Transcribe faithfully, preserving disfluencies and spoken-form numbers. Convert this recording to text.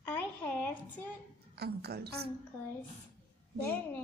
I have two Uncles. uncles. Their